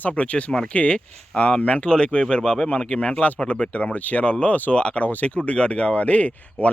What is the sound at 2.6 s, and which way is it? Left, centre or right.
Speech, left.